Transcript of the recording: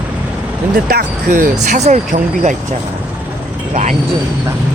근데 딱 그 사설 경비가 있잖아. 이거 안전 딱.